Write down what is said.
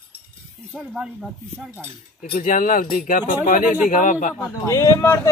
दूसर बाड़ी बा, तीसर गाड़ी। कुल जानला डिग्गा पर पानी डिग्गा। ए मर्द।